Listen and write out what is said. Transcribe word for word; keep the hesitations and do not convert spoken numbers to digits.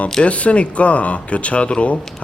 뺐으니까 교체하도록.